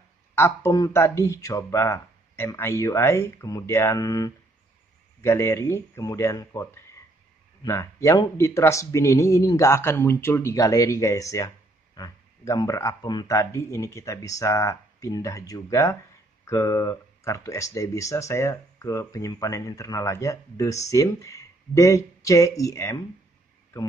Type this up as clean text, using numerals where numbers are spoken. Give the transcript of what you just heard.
Apem tadi, coba MIUI, kemudian galeri, kemudian code. Nah, yang di trash bin ini nggak akan muncul di galeri guys ya. Nah, gambar apem tadi ini kita bisa pindah juga ke kartu SD bisa. Saya ke penyimpanan internal aja, DCIM, DCIM.